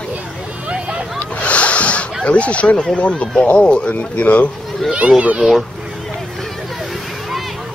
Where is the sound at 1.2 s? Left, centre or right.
Left.